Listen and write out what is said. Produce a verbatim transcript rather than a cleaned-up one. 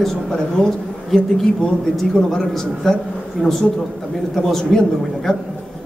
Son para todos y este equipo de chicos nos va a representar y nosotros también estamos asumiendo como INACAP.